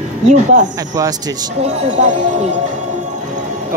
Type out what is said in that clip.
You bust. I busted. Place your bets, please.